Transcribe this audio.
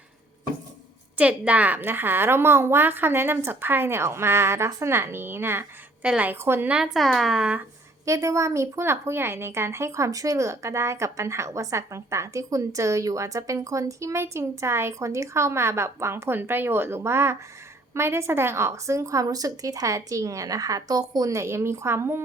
เจ็ดดาบนะคะ เรามองว่าคำแนะนำจากไพ่เนี่ยออกมาลักษณะนี้นะแต่หลายคนน่าจะ เรียกได้ว่ามีผู้หลักผู้ใหญ่ในการให้ความช่วยเหลือก็ได้กับปัญหาอุปสรรคต่างๆ ที่คุณเจออยู่อาจจะเป็นคนที่ไม่จริงใจ คนที่เข้ามาแบบหวังผลประโยชน์หรือว่า ไม่ได้แสดงออกซึ่งความรู้สึกที่แท้จริงอะนะคะ ตัวคุณเนี่ยยังมีความมุ่ง